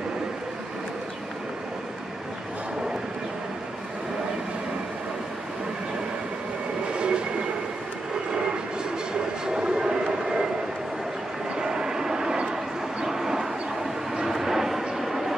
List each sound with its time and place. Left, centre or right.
6.9 s train: right
9.5 s vehicle: right
11.5 s vehicle: right
13.0 s dog: centre
14.1 s a sound: centre